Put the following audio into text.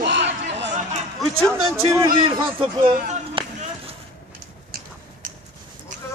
Üçünden çevirdi İrfan topu.